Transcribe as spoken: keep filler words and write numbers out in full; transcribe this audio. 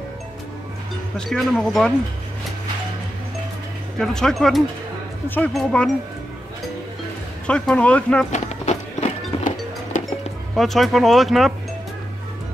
Hvad sker der med robotten? Kan du trykke på den? Du tryk på robotten. Tryk på den røde knap. Prøv at trykke på den røde knap.